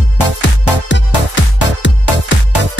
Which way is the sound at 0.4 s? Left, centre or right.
Left.